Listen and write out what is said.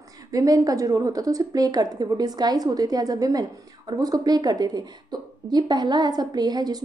Women का जो role होता था उसे प्ले करते थे। वो डिस्गाइज होते थे as a women और वो उसको प्ले करते थे। तो ये पहला ऐसा प्ले है जिसमें।